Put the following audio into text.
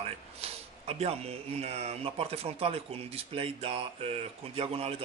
Abbiamo una parte frontale con un display con diagonale da